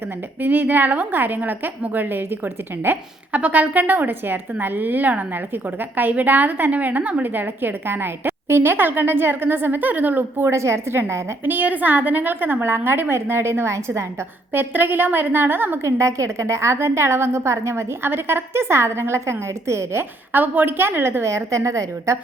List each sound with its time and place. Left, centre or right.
0.4 s a woman's voice: right
10.5 s a woman's voice: right
14.5 s a woman's voice: right
15.8 s a woman's voice: right
20.3 s a woman's voice: right